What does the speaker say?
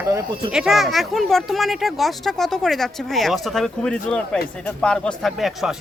এটা এখন বর্তমানে এটা গজটা কত করে যাচ্ছে ভাইয়া? গজটা থাকবে খুবই রিজনেবল প্রাইস, এটা পার গজ থাকবে 180।